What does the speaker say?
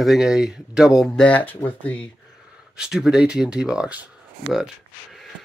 Having a double NAT with the stupid AT&T box, but.